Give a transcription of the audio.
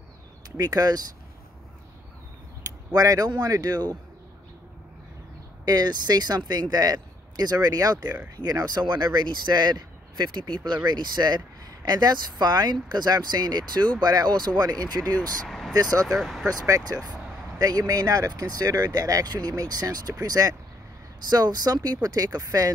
Because what I don't want to do is say something that is already out there. You know, someone already said, 50 people already said, and that's fine because I'm saying it too, but I also want to introduce this other perspective that you may not have considered that actually makes sense to present. So some people take offense.